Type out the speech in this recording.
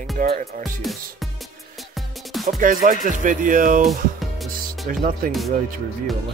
Gengar and Arceus. Hope you guys like this video. There's nothing really to review.